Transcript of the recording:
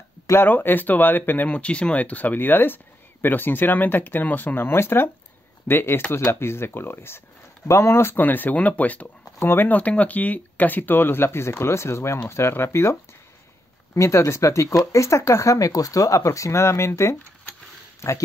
Claro, esto va a depender muchísimo de tus habilidades, pero sinceramente aquí tenemos una muestra de estos lápices de colores. Vámonos con el segundo puesto. Como ven, no tengo aquí casi todos los lápices de colores, se los voy a mostrar rápido. Mientras les platico, esta caja me costó aproximadamente, aquí